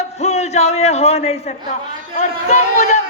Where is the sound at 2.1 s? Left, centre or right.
Left.